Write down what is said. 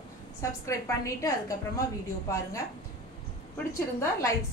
Subscribe பண்ணிவிட்டு அதுக்கப்புறமா video பாருங்கள். பிடிச்சிருந்தா லைக்ஸ்.